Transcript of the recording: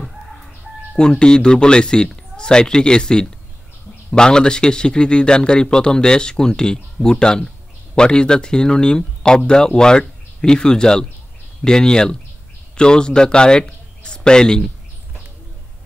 কোনটি দুর্বল acid? Citric acid. বাংলাদেশকে স্বীকৃতি দানকারী প্রথম দেশ কোনটি? Bhutan. What is the synonym of the word refusal? Denial. Choose the correct spelling.